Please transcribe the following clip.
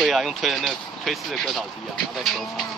推啊，用推的那个推式的割草机啊，然后再割草。